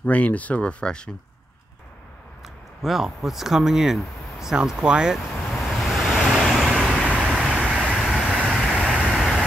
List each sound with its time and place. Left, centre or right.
0.0 s speech: centre
2.4 s speech: centre
5.5 s vehicle: centre
8.0 s vehicle: centre
8.5 s vehicle: centre
9.1 s vehicle: centre